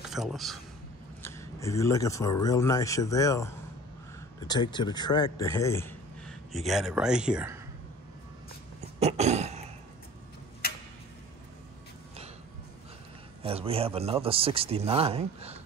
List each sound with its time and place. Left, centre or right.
0.1 s a man's voice: centre
9.0 s cough: centre
13.4 s speech: centre